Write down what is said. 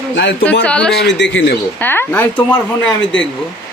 না তোমার ফোনে আমি দেখে নেব। হ্যাঁ, না তোমার ফোনে আমি দেখব।